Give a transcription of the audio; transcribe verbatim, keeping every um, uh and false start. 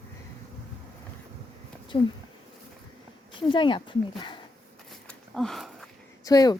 좀 심장이 아픕니다. 아, 저의